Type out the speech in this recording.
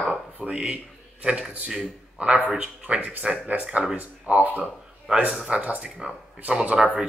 Before they eat tend to consume, on average, 20% less calories after. Now, this is a fantastic amount. If someone's on average